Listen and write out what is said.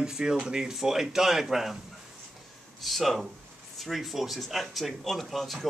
Feel the need for a diagram. So, three forces acting on a particle.